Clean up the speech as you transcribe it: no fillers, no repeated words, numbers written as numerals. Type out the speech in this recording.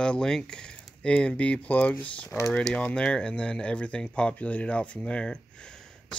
Link A and B plugs already on there, and then everything populated out from there.